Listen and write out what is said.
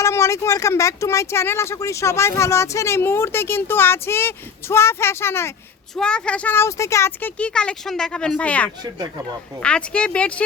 আসসালামু আলাইকুম, welcome back to my channel. আশা করি সবাই ভালো আছেন। এই মুহূর্তে কিন্তু আছে ছোঁয়া ফ্যাশন, ছোঁয়া ফ্যাশন হাউস থেকে আজকে কি কালেকশন দেখাবেন ভাইয়া? বেডশিট দেখাবো আপু। আজকে বেডশিট।